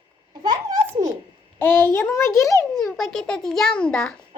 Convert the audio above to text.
Efendim Asmi? Yanıma gelir misin? Paket atacağım da.